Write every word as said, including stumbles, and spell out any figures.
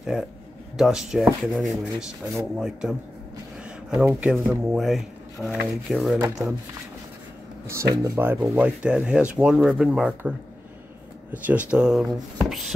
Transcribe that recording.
That dust jacket anyways. I don't like them. I don't give them away. I get rid of them. I send the Bible like that. It has one ribbon marker. It's just a